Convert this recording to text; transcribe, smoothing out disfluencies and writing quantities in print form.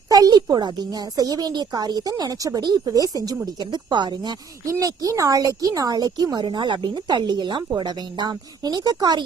தள்ளி போடாதீங்க. செய்ய வேண்டிய காரியத்தை நினைச்சபடி இப்பவே செஞ்சு முடிக்கிறதுக்கு பாருங்க. இன்னைக்கு, நாளைக்கு, நாளைக்கு மறுநாள் அப்படின்னு தள்ளி எல்லாம் போட வேண்டாம். நினைத்த காரியம்.